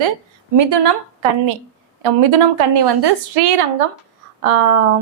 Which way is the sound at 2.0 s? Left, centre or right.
Right.